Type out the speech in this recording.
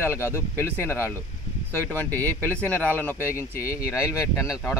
రాళ్ళు కాదు, పెలుసైన రాళ్ళు. సో ఇటువంటి పెలుసైన రాళ్లను ఉపయోగించి ఈ రైల్వే టన్నెల్ తవ్వడం.